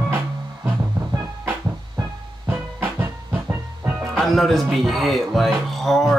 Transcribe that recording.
I know this beat hit like hard.